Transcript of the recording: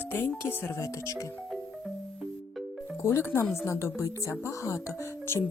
Чистенькі серветочки. Кульок нам знадобиться багато. Чим